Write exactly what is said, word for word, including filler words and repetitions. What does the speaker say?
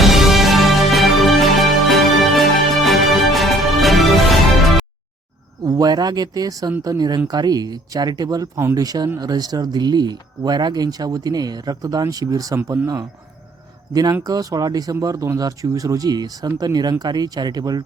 वैराग येथे Sant Nirankari charitable foundation register Delhi, वैराग यांच्या वतीने रक्तदान शिबिर संपन्न. दिनांक सोळा डिसेंबर दोन हजार चोवीस रोजी संत निरंकारी चॅरिटेबल.